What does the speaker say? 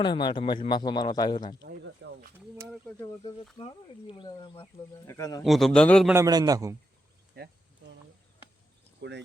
મારે માસલો મારવા તો આવ્યો તા. હું તો દરરોજ બનાવી બનાવી નાખું. કોણે?